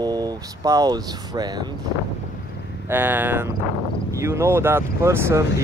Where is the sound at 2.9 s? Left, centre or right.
Centre.